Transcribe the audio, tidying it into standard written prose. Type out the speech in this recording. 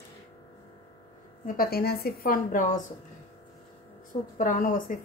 இது பார்த்தீங்கன்னா சிஃபான் ப்ராஸோ, சூப்பரான ஒரு.